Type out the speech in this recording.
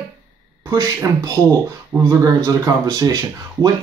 push and pull with regards to the conversation. What